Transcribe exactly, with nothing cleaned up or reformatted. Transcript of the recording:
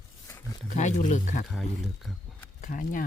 ขาอยู่ลึกค่ะ ขาอยู่ลึกครับ ขายาว